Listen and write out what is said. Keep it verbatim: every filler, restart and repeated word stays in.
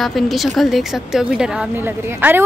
आप इनकी शक्ल देख सकते हो, अभी डरावनी लग रही है। अरे।